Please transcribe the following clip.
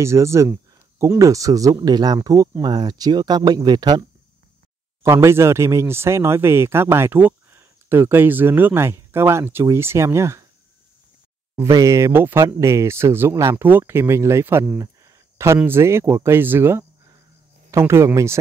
Dứa rừng cũng được sử dụng để làm thuốc mà chữa các bệnh về thận. Còn bây giờ thì mình sẽ nói về các bài thuốc từ cây dứa nước này, các bạn chú ý xem nhé. Về bộ phận để sử dụng làm thuốc thì mình lấy phần thân rễ của cây dứa. Thông thường mình sẽ